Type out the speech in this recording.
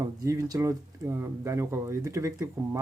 జీవించడంలో దాని ఒక ఎదుటి వ్యక్తి ఒక.